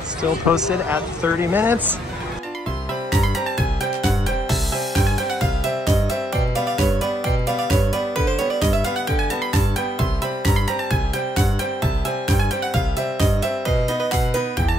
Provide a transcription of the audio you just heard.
Still posted at 30 minutes.